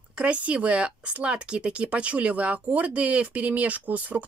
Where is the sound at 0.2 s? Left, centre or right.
Right.